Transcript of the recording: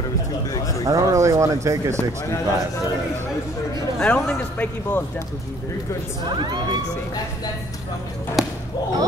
I don't really want to take a 65 for this. I don't think a spiky ball of death would be very efficient for keeping eggs safe.